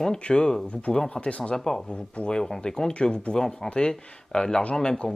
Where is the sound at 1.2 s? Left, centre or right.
Left.